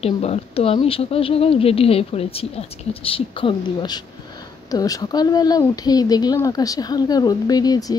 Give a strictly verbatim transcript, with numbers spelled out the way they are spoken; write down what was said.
September. তো আমি সকাল সকাল রেডি হয়ে পড়েছি। আজকে হচ্ছে শিক্ষক দিবস। তো সকালবেলা উঠেই দেখলাম আকাশে হালকা রোদ বেরিয়েছে।